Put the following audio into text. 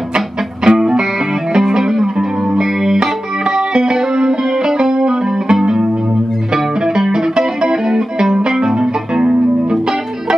(no speech)